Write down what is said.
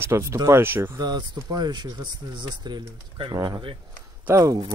Что отступающих? Да, отступающих застреливать. Ага. Камеру смотри. Да.